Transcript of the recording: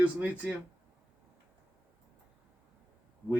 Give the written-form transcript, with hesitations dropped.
Різниці.